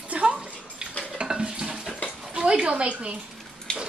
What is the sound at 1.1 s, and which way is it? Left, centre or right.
Water tap, right.